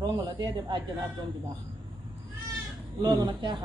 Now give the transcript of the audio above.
Dong la dee dem àjjana ak doom ju baax. Loolu nag caaxaan.